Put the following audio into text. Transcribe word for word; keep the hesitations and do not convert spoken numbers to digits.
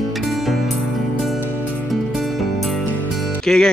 Okay, geng.